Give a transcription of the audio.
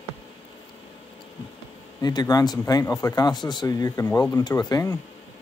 Need to grind some paint off the casters so you can weld them to a thing?